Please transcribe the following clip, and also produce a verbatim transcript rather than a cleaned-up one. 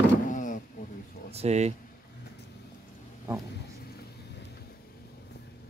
Ah, por el sol. Sí. Vámonos.